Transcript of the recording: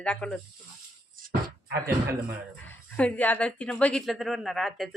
दाखवलं होतं तुम्हाला. आत्यानं खाल्लं मला. म्हणजे आता तिनं बघितलं तर म्हणणार आत्याचं.